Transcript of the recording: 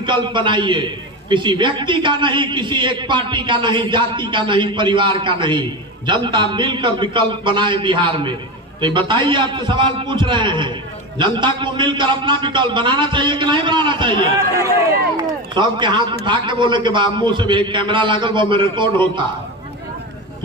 विकल्प बनाइए, किसी व्यक्ति का नहीं, किसी एक पार्टी का नहीं, जाति का नहीं, परिवार का नहीं, जनता मिलकर विकल्प बनाए बिहार में। तो बताइए, आपसे सवाल पूछ रहे हैं, जनता को मिलकर अपना विकल्प बनाना चाहिए कि नहीं बनाना चाहिए? सबके हाथ उठा के बोले के बाद मुंह से भी एक कैमरा लागल बा, में रिकॉर्ड होता।